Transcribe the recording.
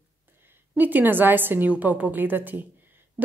Niti nazaj se ni upal pogledati.